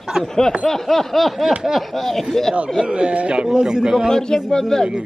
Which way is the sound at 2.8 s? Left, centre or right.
Right.